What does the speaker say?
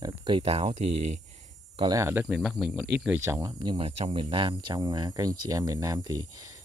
Cây táo thì có lẽ ở đất miền Bắc mình còn ít người trồng lắm, nhưng mà trong miền Nam, trong các anh chị em miền Nam thì